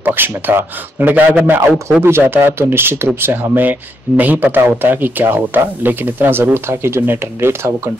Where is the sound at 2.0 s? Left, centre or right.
Right.